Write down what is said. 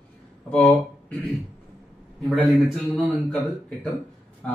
അപ്പോ ഇവിടെ ലിമിറ്റിൽ നിന്ന് നിങ്ങൾക്കത് കിട്ടും.